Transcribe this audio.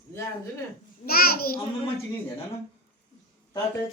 అమ్మమ్మ చిన్నిందే నాన్న తాత.